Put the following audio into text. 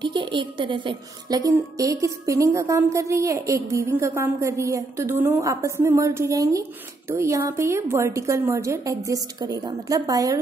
ठीक है, एक तरह से, लेकिन एक स्पिनिंग का काम कर रही है, एक वीविंग का काम कर रही है, तो दोनों आपस में मर्ज हो जाएंगी। तो यहाँ पे ये vertical merger exist करेगा, मतलब बायर।